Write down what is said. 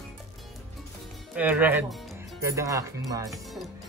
Eh, red. Red ang aking mask.